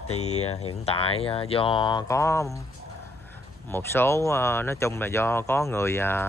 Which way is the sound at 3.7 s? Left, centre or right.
Centre.